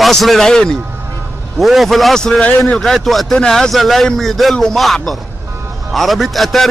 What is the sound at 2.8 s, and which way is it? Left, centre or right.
A man's voice, centre.